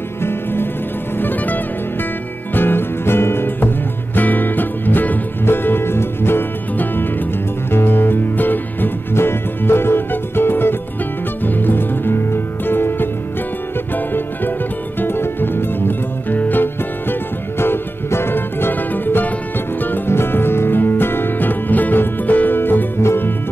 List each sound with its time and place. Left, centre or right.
0.2 s music: left